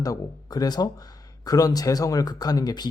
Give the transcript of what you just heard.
한다고. 그래서 그런 재성을 극하는 게.